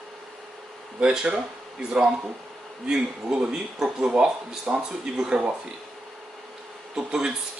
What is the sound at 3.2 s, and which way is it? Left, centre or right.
Speech, right.